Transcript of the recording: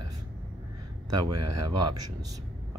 That way I have options.